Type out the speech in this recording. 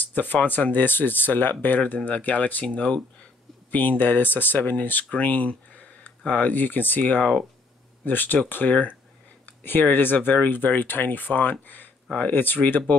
The fonts on this is a lot better than the Galaxy Note, being that it's a 7-inch screen. You can see how they're still clear. Here it is a very, very tiny font. It's readable.